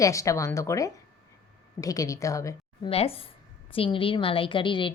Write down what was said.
গ্যাসটা বন্ধ করে ঢেকে দিতে হবে। ব্যাস, চিংড়ির মালাইকারি রেডি।